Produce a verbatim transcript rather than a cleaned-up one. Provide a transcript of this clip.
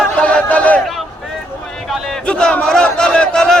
তালে তালে জুতা মারো তালে তালে।